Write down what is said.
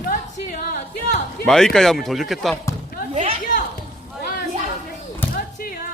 그렇지. 뛰어. 마이까지 하면 더 좋겠다. 그렇지. 뛰어. 그렇지.